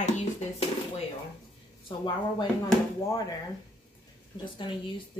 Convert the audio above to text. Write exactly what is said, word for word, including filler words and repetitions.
I use this as well. So while we're waiting on the water, I'm just gonna use this.